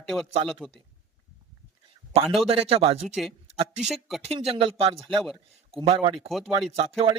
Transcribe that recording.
वाटेवर चालत होते. पांडवदऱ्याच्या बाजूचे अतिशय कठीण जंगल पार झाल्यावर कुंभारवाडी, खोतवाडी, चाफेवाडी.